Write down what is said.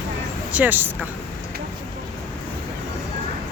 Чешська.